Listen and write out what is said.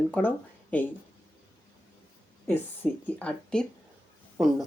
করাও এই এসসিইআরটির অন্যতম।